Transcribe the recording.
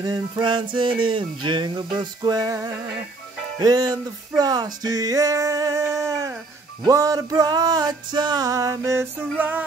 And prancing in Jingle Bell Square, in the frosty air. What a bright time, it's the right.